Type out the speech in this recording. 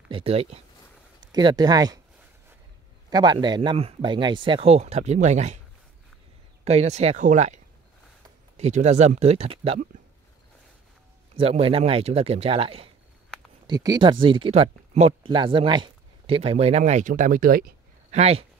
Để tưới. Kỹ thuật thứ hai, các bạn để 5-7 ngày se khô, thậm chí 10 ngày, cây nó se khô lại thì chúng ta dâm tưới thật đẫm. Rồi 15 ngày chúng ta kiểm tra lại. Thì kỹ thuật gì thì kỹ thuật, một là dâm ngay thì phải 15 ngày chúng ta mới tưới. Hai.